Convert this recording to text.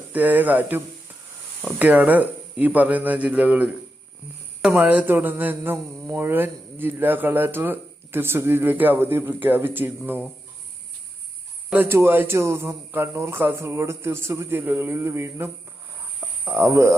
ശക്തിയായ കാറ്റും ഒക്കെയാണ് ഈ പറയുന്ന ജില്ലകളിൽ. മഴയെ തുടർന്ന് ഇന്ന് മുഴുവൻ ജില്ലാ കളക്ടർ തൃശ്ശൂർ ജില്ലയ്ക്ക് അവധി പ്രഖ്യാപിച്ചിരുന്നു. ചൊവ്വാഴ്ച ദിവസം കണ്ണൂർ, കാസർഗോഡ്, തൃശ്ശൂർ ജില്ലകളിൽ വീണ്ടും.